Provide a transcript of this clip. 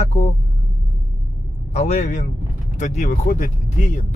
Але він тоді виходить, діє.